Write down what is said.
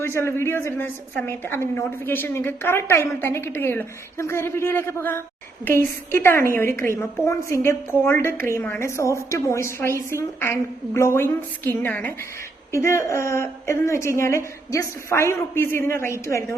ഫ്യൂച്ചറിൽ വീഡിയോസ് ഇടുന്ന സമയത്ത് അതിന്റെ നോട്ടിഫിക്കേഷൻ നിങ്ങൾക്ക് കറക്റ്റ് ടൈമിൽ തന്നെ കിട്ടുകയുള്ളൂ. നമുക്ക് നേരെ വീഡിയോയിലേക്ക് പോകാം. ഗൈസ്, ഇതാണ് ഈ ഒരു ക്രീം. പോൺസിന്റെ കോൾഡ് ക്രീമാണ്. Soft moisturising and glowing സ്കിന്നാണ് ഇത്. ഇതെന്ന് വെച്ച് കഴിഞ്ഞാൽ ജസ്റ്റ് 5 റുപ്പീസ് ഇതിന് റേറ്റ് വരുന്നു.